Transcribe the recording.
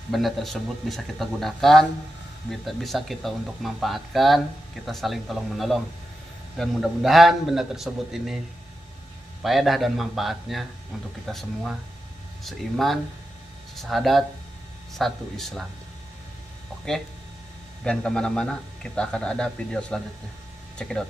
Benda tersebut bisa kita gunakan, bisa kita untuk manfaatkan, kita saling tolong menolong. Dan mudah-mudahan benda tersebut ini faedah dan manfaatnya untuk kita semua, seiman, sesahadat, satu Islam. Oke, dan kemana-mana, kita akan ada video selanjutnya. Check it out.